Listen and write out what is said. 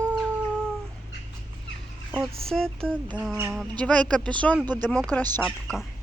Оце то да. Вдівай капюшон, буде мокра шапка.